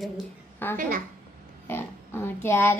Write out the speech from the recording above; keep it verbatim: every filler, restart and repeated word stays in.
കണ്ടാ? ആ, ക്യാരറ്റ്.